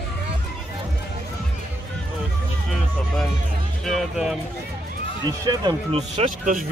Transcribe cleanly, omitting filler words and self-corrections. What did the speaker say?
Plus 3 to będzie 7. I 7 plus 6, ktoś